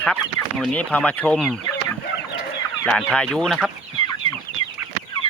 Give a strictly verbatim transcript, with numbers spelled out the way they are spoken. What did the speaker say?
ครับวันนี้พามาชม หลานพายุนะครับ